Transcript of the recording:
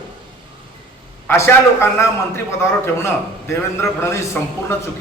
अशा लोकांना मंत्रिपदावर ठेवणं देवेंद्र फडणवीस संपूर्ण चुकी.